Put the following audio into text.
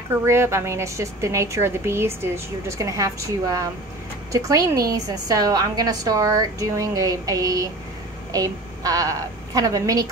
Acryrip. I mean, it's just the nature of the beast is you're just going to have to clean these. And so I'm going to start doing a kind of a mini